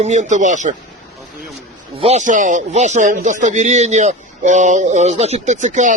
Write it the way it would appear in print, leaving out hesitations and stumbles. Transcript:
Документы ваши. Ваше удостоверение, значит, ТЦК.